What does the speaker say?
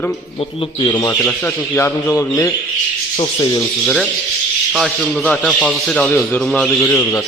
Mutluluk duyuyorum arkadaşlar. Çünkü yardımcı olabilmeyi çok seviyorum sizlere. Karşılığında zaten fazlasıyla alıyoruz. Yorumlarda görüyorum zaten.